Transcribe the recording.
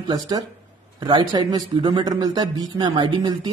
Cluster, right side में speedometer मिलता है, बीच में MID मिलती है।